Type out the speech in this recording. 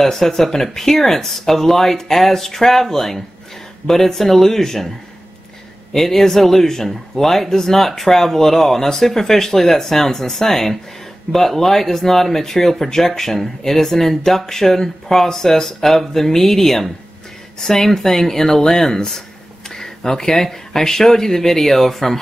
sets up an appearance of light as traveling, but it's an illusion. It is illusion. Light does not travel at all. Now, superficially that sounds insane, but light is not a material projection. It is an induction process of the medium. Same thing in a lens. Okay, I showed you the video from